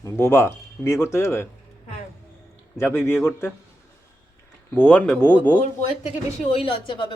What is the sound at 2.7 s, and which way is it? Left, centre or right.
Speech, left.